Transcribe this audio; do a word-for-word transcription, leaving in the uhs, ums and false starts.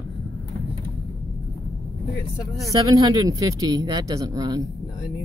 Look at seven hundred. seven hundred fifty. That doesn't run. No, I need.